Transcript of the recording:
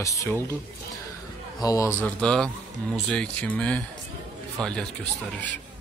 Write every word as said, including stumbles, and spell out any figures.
Kostyoldur. Hal-hazırda muzey kimi fəaliyyət göstərir.